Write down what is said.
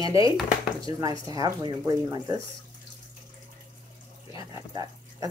Band-Aid, which is nice to have when you're bleeding like this. Yeah, that's